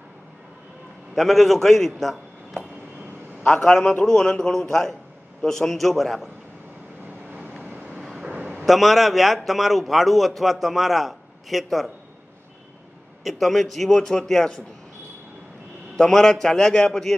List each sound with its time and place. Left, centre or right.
1.1 s a man's voice: centre
7.5 s vehicle: right
8.4 s a sound: right
8.6 s a man's voice: centre
13.2 s a man's voice: centre
16.0 s a man's voice: centre